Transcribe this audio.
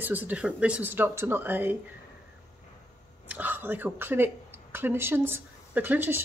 This was a doctor, not a, oh, what are they called, clinicians? The